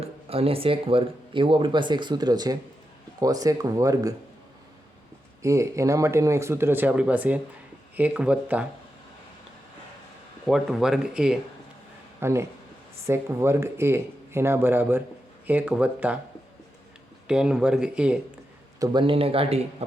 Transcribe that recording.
અને સેક વર્ગ એવું આપણી પાસે એક સૂત્ર છે. કોસેક વર્ગ એ એના માટેનું એક સૂત્ર છે આપણી પાસે, એક વત્તા કોટ વર્ગ એ અને સેક વર્ગ એ એના બરાબર એક વત્તા ટેન વર્ગ એ. તો બંનેને કાઢી.